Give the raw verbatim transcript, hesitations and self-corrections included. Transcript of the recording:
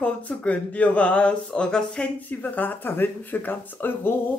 Kommt zu Gönn dir was, eurer Scentsy-Beraterin für ganz Europa.